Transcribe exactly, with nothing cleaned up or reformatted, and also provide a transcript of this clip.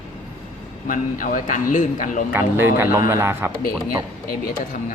มันเอาไว้กันลื่นกันล้ม กันลื่นกันล้มเวลาขับ เบรกเนี้ย ฝนตก ABS จะทำงาน